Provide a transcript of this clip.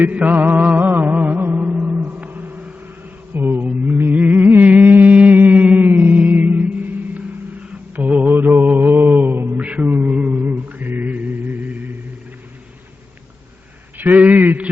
যেতাম অমনি পরম সুখে। সেই।